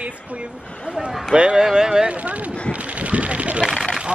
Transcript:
Please, please. Wait, wait, wait, wait.